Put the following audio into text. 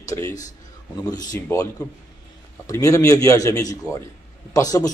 3, um número simbólico, a primeira minha viagem a Medjugorje. E passamos